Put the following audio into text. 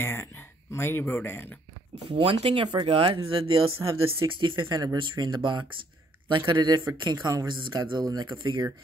Mighty Rodan. One thing I forgot is that they also have the 65th anniversary in the box. Like how they did for King Kong vs. Godzilla NECA figure.